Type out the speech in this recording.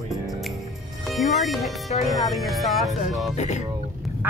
You already started having your sausage. Sausage roll.